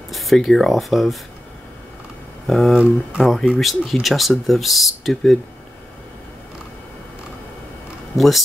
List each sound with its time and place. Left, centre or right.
0.1 s speech: centre
2.4 s speech: centre
2.7 s speech: centre
3.5 s speech: centre
8.2 s speech: centre